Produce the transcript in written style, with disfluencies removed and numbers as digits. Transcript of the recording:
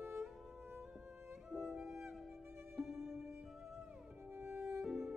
(no speech)